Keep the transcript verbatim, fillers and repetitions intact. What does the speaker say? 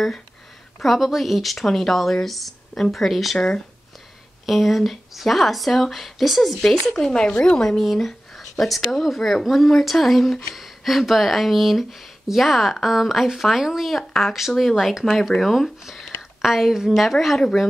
Probably each twenty dollars, I'm pretty sure. And yeah, so this is basically my room. I mean, let's go over it one more time. But I mean, yeah, um, I finally actually like my room. I've never had a room.